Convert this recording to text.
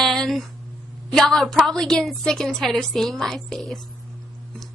And y'all are probably getting sick and tired of seeing my face.